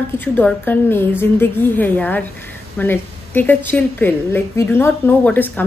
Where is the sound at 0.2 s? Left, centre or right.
Centre.